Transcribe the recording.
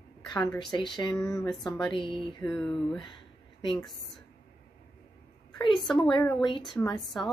Conversation with somebody who thinks pretty similarly to myself.